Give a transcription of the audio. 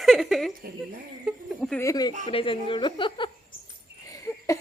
దీని ఎక్స్ప్రెషన్ చూడు.